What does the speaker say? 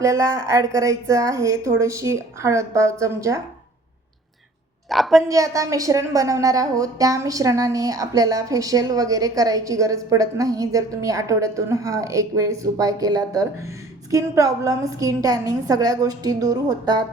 आपल्याला ॲड करायचं आहे थोडीशी हळद पाव चमचा. आपण जे आता मिश्रण बनवणार आहोत त्या मिश्रणाने आपल्याला फेशियल वगैरे करायची गरज पडत नाही. जर तुम्ही आठवड्यातून हा एक वेळेस उपाय केला तर skin problem, skin tanning सगळ्या गोष्टी दूर होतात.